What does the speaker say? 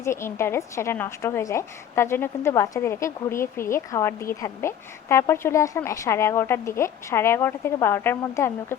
যে ইন্টারেস্ট সেটা নষ্ট হয়ে যায়। তার জন্য কিন্তু বাচ্চাদেরকে ঘুরিয়ে ফিরিয়ে খাবার দিয়ে থাকবে। তারপর চলে আসলাম 11:30টার দিকে। 11:30 থেকে 12টার মধ্যে আমি ওকে।